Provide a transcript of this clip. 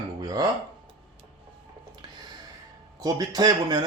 거고요. 그 밑에 보면은.